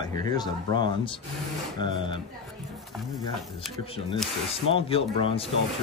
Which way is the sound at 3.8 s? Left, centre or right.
Centre.